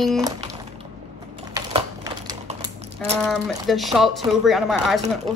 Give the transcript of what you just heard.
The Charlotte Tilbury under my eyes, and then